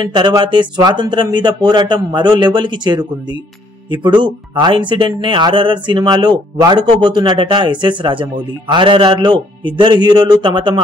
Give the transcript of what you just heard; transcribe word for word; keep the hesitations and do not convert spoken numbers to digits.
తర్వాతే స్వాతంత్రం మీద పోరాటం మరో లెవెల్ కి చేరుకుంది. ఇప్పుడు ఆ ఇన్సిడెంట్ నే ఆర్ఆర్ఆర్ సినిమాలో వాడుకోబోతున్నాడట ఎస్ఎస్ రాజమౌళి. ఆర్ఆర్ఆర్ లో ఇద్దరు హీరోలు తమ తమ